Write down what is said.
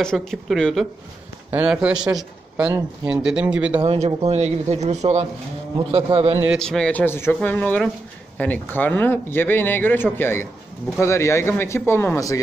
Çok kip duruyordu. Yani arkadaşlar ben yani dediğim gibi daha önce bu konuyla ilgili tecrübesi olan mutlaka benimle iletişime geçerse çok memnun olurum. Yani karnı gebe ineğe göre çok yaygın. Bu kadar yaygın ve kip olmaması